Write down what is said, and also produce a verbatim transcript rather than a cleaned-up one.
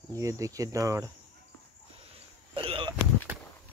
ये देखिए डांड। अरे बाबा।